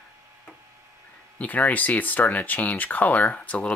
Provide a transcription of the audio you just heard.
You can already see it's starting to change color. It's a little